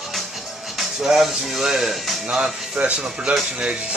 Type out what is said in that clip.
That's what happens when you let a non-professional production agency.